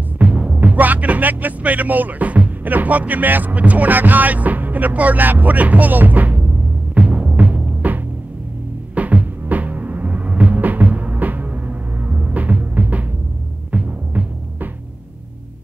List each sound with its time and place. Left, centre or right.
0.2 s speech: right
7.0 s music: right